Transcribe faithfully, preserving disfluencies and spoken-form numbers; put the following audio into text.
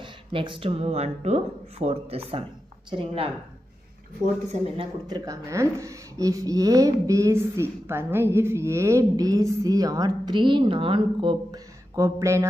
Next move on to fourth sum. சரிங்களா? Fourth some என்ன கொடுத்துருக்காங்க? If ABC, பாருங்கள், if A B C are three non co coplanar.